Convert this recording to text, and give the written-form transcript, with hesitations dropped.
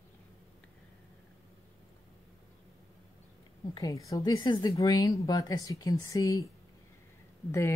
Okay, so this is the green, but as you can see, the